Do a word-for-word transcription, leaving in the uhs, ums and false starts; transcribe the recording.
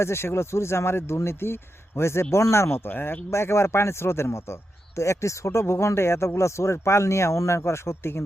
হয়েছে সেগুলো চুরি চামারি দুর্নীতি হয়েছে বন্যার মতো, একেবারে পানির স্রোতের মতো। তো একটি ছোট ভূখণ্ডে এতগুলো চোরের পাল নিয়ে উন্নয়ন করা সত্যি কিন্তু।